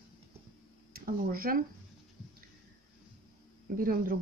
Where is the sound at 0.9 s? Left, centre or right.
Right.